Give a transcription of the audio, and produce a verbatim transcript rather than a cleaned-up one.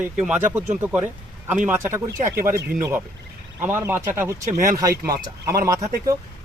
কেউ মাজা পর্যন্ত করে। আমি মাচাটা করেছি একেবারে ভিন্নভাবে। আমার মাচাটা হচ্ছে ম্যান হাইট মাচা, আমার মাথা থেকেও।